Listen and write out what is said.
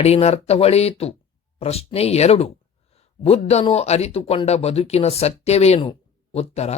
ಹಾಡಿನರ್ಥ ಹೊಳೆಯಿತು. ಪ್ರಶ್ನೆ 2: ಬುದ್ಧನು ಅರಿತುಕೊಂಡ ಬದುಕಿನ ಸತ್ಯವೇನು? ಉತ್ತರ.